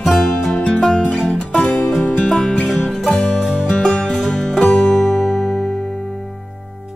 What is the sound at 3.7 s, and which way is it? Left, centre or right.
Music, left.